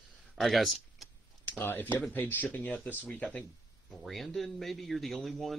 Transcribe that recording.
All right, guys. If you haven't paid shipping yet this week, I think Brandon, maybe you're the only one.